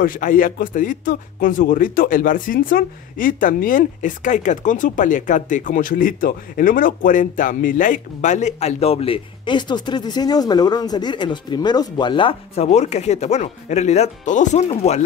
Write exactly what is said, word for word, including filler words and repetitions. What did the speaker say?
Ahí acostadito con su gorrito, el Bart Simpson. Y también Skycat con su paliacate como chulito. El número cuarenta, mi like vale al doble. Estos tres diseños me lograron salir en los primeros Voilà sabor cajeta. Bueno, en realidad todos son Voilà.